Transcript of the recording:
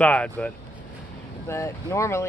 But normally.